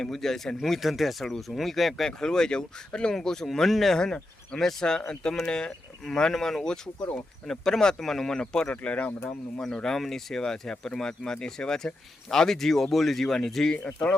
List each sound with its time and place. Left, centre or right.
0.0 s speech: centre
4.0 s speech: centre
8.6 s speech: left
9.6 s speech: centre
13.7 s speech: left